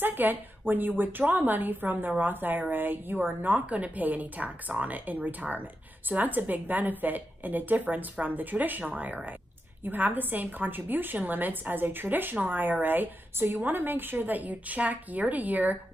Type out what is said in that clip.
Second, when you withdraw money from the Roth IRA, you are not going to pay any tax on it in retirement. So that's a big benefit and a difference from the traditional IRA. You have the same contribution limits as a traditional IRA, so you want to make sure that you check year to year.